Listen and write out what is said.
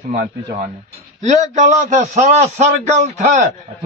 मालती चौहान ने। ये गलत है, सरासर गलत है।